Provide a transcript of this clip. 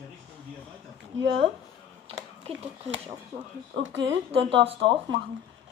Ja. Okay, das kann ich auch machen. Okay, dann darfst du auch machen.